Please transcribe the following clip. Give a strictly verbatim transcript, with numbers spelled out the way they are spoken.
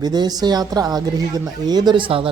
വിദേശയാത്ര ആഗ്രഹിക്കുന്ന ഏതൊരു സാധാരണ.